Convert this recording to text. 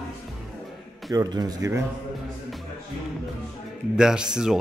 Gördüğünüz gibi dersiz.